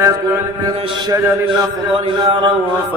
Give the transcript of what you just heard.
لكم من الشجر الأخضر نارا.